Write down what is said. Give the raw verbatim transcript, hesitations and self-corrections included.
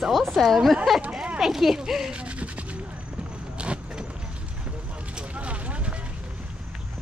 Awesome. Thank you.